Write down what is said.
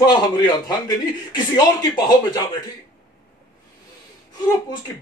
हमारी अर्धांगिनी किसी और की बाहों में जा बैठी और अब उसकी।